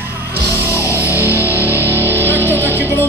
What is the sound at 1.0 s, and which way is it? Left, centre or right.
Music, right.